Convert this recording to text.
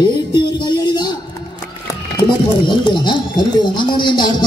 ഒരു കയ്യടിതാ. മാറ്റി പറഞ്ഞു. സല്യൂട്ട്. അങ്ങനെ എന്റെ അടുത്ത.